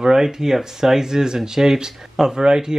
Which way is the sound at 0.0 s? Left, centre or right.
Centre.